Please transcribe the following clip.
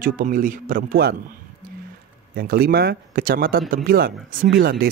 Pemilih perempuan. Yang kelima, Kecamatan Tempilang, 9 desa.